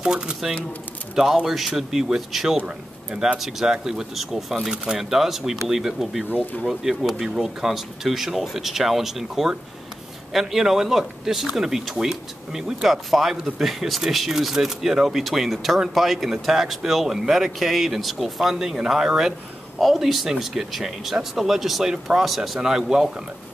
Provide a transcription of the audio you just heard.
Important thing, dollars should be with children, and that's exactly what the school funding plan does. We believe it will be ruled constitutional if it's challenged in court. And, you know, and look, this is going to be tweaked. I mean, we've got five of the biggest issues that, you know, between the turnpike and the tax bill and Medicaid and school funding and higher ed, all these things get changed. That's the legislative process, and I welcome it.